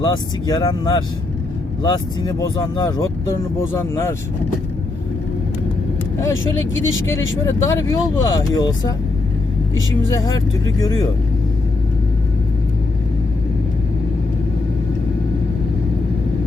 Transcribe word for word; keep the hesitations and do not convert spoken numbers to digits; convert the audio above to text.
Lastik yaranlar, lastiğini bozanlar, rotlarını bozanlar. Ha şöyle gidiş geliş böyle dar bir yol dahi olsa işimize her türlü görüyor.